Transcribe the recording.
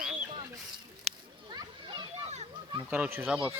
Ну, короче, жаба.